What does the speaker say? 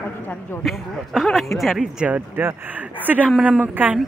Lagi cari jodoh, Bu. Oh, lagi cari jodoh. Sudah menemukan?